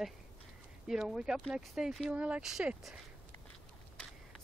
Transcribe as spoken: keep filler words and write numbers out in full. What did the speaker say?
You don't wake up next day feeling like shit.